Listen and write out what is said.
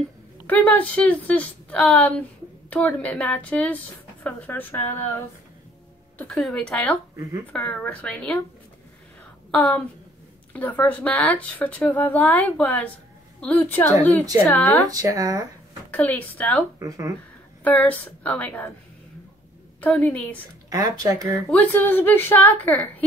Pretty much is just tournament matches for the first round of the Cruiserweight title for WrestleMania. The first match for 205 Live was Lucha Lucha Kalisto versus, oh my god, Tony Nese. Ab checker. Which was a big shocker.